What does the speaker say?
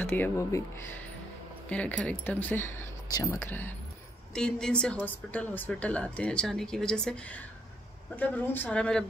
दिया वो भी। मेरा घर एकदम से चमक रहा है। 3 दिन से हॉस्पिटल आते हैं जाने की वजह से, मतलब रूम सारा मेरा।